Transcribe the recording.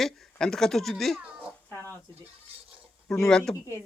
ఎంత ఖర్చు వచ్చింది? చాలా వచ్చింది. ఇప్పుడు నువ్వు ఎంత? కేజీ.